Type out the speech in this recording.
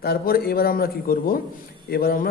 তারপর এবার আমরা কি করব, এবার আমরা